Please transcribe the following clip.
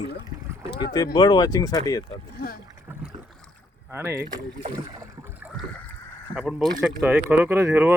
इथे बर्ड वॉचिंगसाठी येतात आणि आपण बघू शकतो, हे खरोखरच हिरवं.